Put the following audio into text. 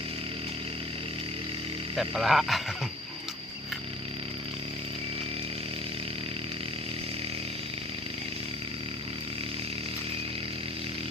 แซ่บปลาร้า